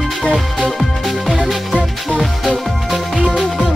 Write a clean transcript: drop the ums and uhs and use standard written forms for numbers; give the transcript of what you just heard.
Let go, and it takes my soul. People.